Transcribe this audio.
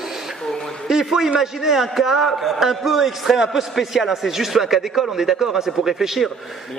Il faut imaginer un cas un peu extrême, un peu spécial, hein. C'est juste un cas d'école, on est d'accord, hein, c'est pour réfléchir.